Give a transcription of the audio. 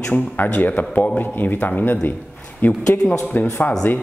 A dieta pobre em vitamina D. E o que nós podemos fazer